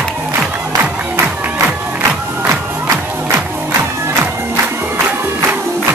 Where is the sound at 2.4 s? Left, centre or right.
Right.